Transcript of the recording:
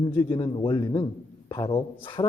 움직이는 원리는 바로 사랑.